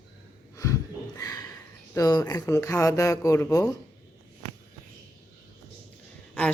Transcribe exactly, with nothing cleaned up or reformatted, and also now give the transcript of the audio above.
তো এখন খাওয়া দাওয়া করব। আর।